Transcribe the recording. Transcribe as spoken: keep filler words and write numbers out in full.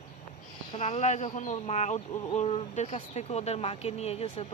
কারণ আল্লাহ যখন ওর মা ওদের কাছ থেকে ওদের মাকে নিয়ে গেছে।